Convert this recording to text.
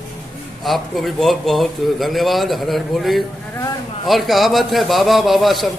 आपको भी बहुत बहुत धन्यवाद। हर हर भोले। और कहावत है, बाबा बाबा सब।